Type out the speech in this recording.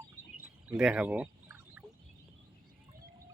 দেখাবো।